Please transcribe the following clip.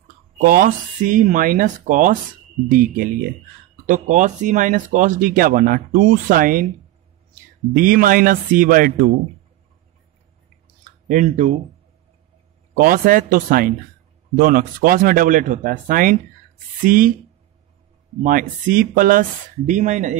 Cos C minus cos D के लिए। तो cos C minus cos D क्या बना, 2 sine D minus C by 2 into cos है तो साइन, दोनों कॉस में डबल एट होता है, sine C plus D minus.